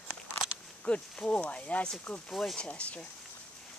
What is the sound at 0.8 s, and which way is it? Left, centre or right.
Speech, left.